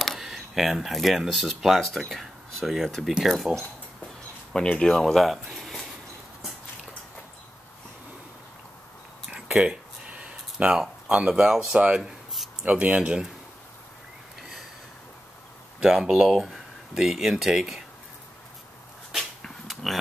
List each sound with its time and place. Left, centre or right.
0.0 s speech: centre
1.8 s speech: centre
4.7 s speech: centre
9.5 s a sound: centre
10.8 s speech: centre
15.8 s speech: centre
19.1 s dog: centre